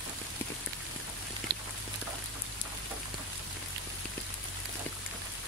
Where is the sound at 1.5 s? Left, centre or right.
Right.